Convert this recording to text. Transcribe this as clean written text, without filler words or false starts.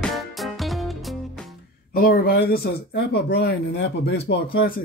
Hello, everybody. This is Appa Brian in Appa Baseball Classic.